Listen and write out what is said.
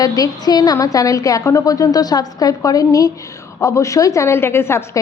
দেখছেন আমার চ্যানেলকে এখনও পর্যন্ত সাবস্ক্রাইব করেননি, অবশ্যই চ্যানেলটাকে সাবস্ক্রাইব।